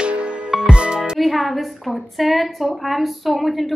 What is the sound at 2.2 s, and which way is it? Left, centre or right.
A woman's voice, centre.